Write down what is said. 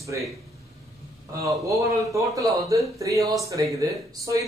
Break. Overall டோட்டலா வந்து 3 hours கிடைக்குது. ஸோ.